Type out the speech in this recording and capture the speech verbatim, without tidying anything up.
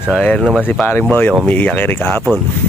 So ayan naman si paring Boy, umiiyak rin kahapon.